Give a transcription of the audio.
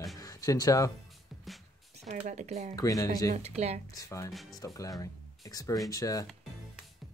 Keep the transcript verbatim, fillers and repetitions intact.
Chinchou. Sorry about the glare. Green energy. Not to glare. It's fine. Stop glaring. Experience share.